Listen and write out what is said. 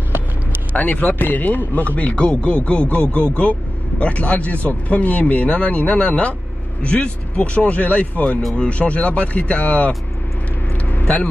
راني في La Perrine من قبيل، go go go go go go. رحت ل Alger Centre 1er mai، ناناني نانانا، juste pour changer l'iPhone و changer la batterie تاع.